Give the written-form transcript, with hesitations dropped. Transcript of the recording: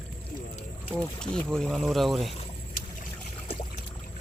ও কি পরিমাণ ওরা ওরে।